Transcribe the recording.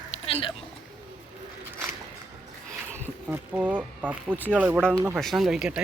എന്റെ അമ്മ. അപ്പോൾ പപ്പൂച്ചികൾ ഇവിടെ നിന്ന് ഭക്ഷണം കഴിക്കട്ടെ.